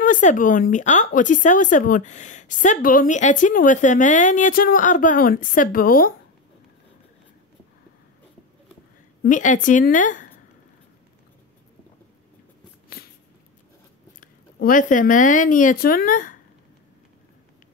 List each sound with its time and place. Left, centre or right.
0.0 s a woman's voice: left
9.2 s a woman's voice: left
14.2 s speech: left